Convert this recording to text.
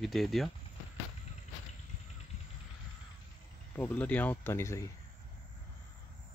भी दे दिया। पॉपुलर यहाँ उतना नहीं सही।